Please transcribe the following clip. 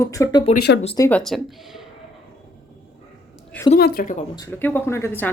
খুব ছোট্ট পরিসর, বুঝতেই পারছেন। শুধুমাত্র একটা কমোড ছিল, কেউ কখনো এটাতে চান।